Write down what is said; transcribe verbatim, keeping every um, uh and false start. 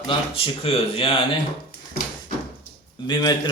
Çıkıyoruz yani bir metre.